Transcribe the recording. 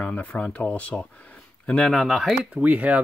On the front also. And then on the height, we have